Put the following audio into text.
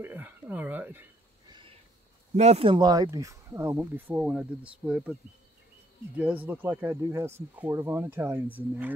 Yeah, all right. Nothing like before when I did the split, but it does look like I do have some Cordovan Italians in there.